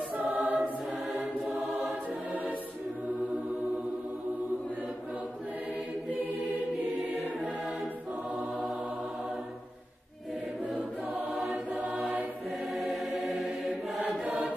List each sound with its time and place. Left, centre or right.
0.1 s choir: right
12.7 s choir: centre